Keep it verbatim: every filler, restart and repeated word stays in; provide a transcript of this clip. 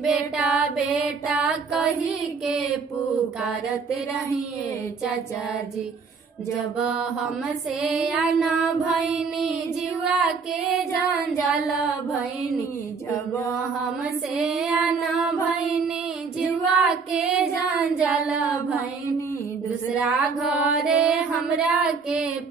बेटा बेटा कही के पुकारत रहिए चाचा जी। जब हमसे आना भैनी जीवा के जंजाल भैनी, जब हमसे आना भैनी जीवा के जंजाल भैनी, दूसरा घरे हमरा के।